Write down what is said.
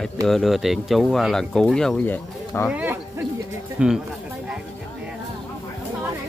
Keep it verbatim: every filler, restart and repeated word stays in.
Đưa đưa tiện chú lần cuối đó quý vị. Đó. Ừ.